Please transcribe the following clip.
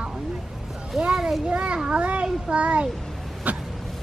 Yeah, they do it hard fight.